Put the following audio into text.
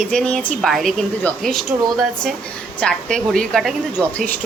ভেজে নিয়েছি। বাইরে কিন্তু যথেষ্ট রোদ আছে, 4টে ঘড়ির কাঁটা কিন্তু যথেষ্ট।